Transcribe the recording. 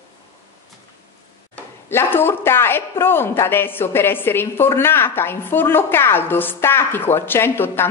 La torta è pronta adesso per essere infornata in forno caldo statico a 180